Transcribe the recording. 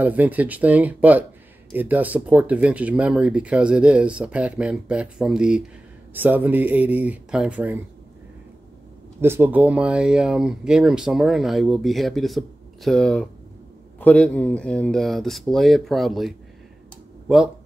A vintage thing, but it does support the vintage memory because it is a Pac-Man back from the 70, 80 time frame. This will go in my game room somewhere, and I will be happy to put it and display it proudly. Well,